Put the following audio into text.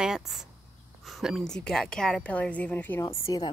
Plants. That means you got caterpillars even if you don't see them.